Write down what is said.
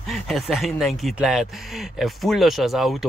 Ezzel mindenkit lehet. Fullos az autó.